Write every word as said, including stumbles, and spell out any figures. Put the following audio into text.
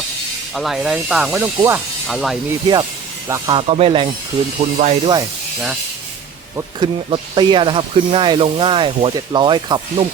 อะไรอะไรต่างๆไม่ต้องกลัว อะไรมีเพียบ ราคาก็ไม่แรงคืนทุนไวด้วยนะ รถขึ้นรถเตี้ยนะครับ ขึ้นง่ายลงง่าย หัว เจ็ดร้อย ขับนุ่ม